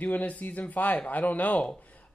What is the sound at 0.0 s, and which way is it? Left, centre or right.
A man's voice, left.